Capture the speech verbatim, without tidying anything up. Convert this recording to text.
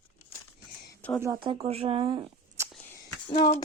To dlatego, że no.